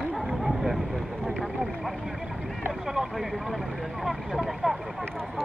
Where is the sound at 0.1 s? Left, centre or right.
Centre.